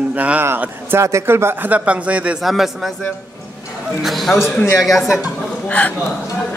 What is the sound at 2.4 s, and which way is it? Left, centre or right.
Speech, centre.